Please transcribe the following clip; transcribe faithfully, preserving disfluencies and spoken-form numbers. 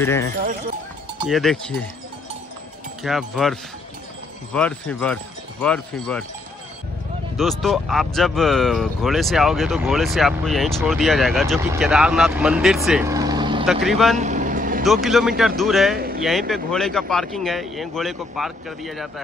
हैं। ये देखिए क्या बर्फ, बर्फ ही बर्फ, बर्फ ही बर्फ। दोस्तों आप जब घोड़े से आओगे तो घोड़े से आपको यहीं छोड़ दिया जाएगा, जो कि केदारनाथ मंदिर से तकरीबन दो किलोमीटर दूर है। यहीं पे घोड़े का पार्किंग है, यहीं घोड़े को पार्क कर दिया जाता है।